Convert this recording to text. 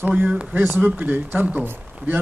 そういうフェイスブックでちゃんとリアル。